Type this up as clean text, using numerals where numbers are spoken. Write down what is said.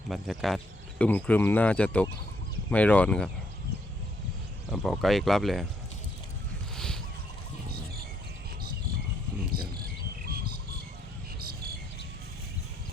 บรรยากาศอึมครึมน่าจะตก ไม่ร้อนครับ พอใกล้กลับเลย ครับ